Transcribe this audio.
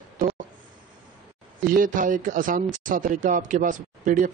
तो ये था एक आसान सा तरीका। आपके पास पीडीएफ।